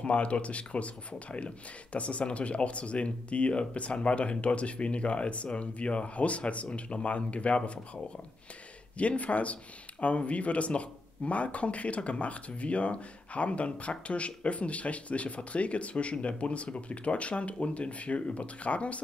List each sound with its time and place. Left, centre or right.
0.0 s speech: left